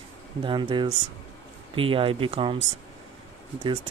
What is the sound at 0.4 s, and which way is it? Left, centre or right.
Speech, right.